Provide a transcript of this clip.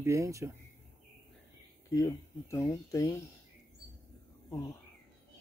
Ambiente, ó. Aqui, ó. Então tem, ó.